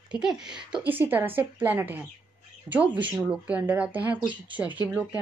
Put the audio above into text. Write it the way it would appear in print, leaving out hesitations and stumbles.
ठीक है, तो इसी तरह से प्लेनेट हैं जो विष्णु लोक के अंडर आते हैं, कुछ शिवलोक के।